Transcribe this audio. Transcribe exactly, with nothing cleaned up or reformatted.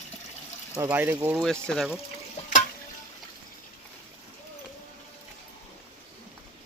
আর বাইরে গরু এসছে দেখো।